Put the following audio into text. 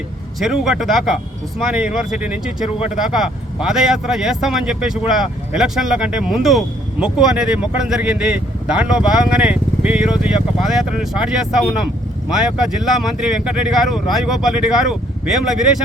చెరువుగట్టు దాకా, ఉస్మానియా యూనివర్సిటీ నుంచి చెరువుగట్టు దాకా పాదయాత్ర చేస్తామని చెప్పేసి కూడా ఎలక్షన్ల కంటే ముందు మొక్కు అనేది మొక్కడం జరిగింది. దానిలో భాగంగానే మేము ఈరోజు ఈ యొక్క పాదయాత్రను స్టార్ట్ చేస్తూ ఉన్నాం. మా యొక్క జిల్లా మంత్రి వెంకటరెడ్డి గారు, రాజగోపాల్ రెడ్డి గారు, వేముల వీరేశం.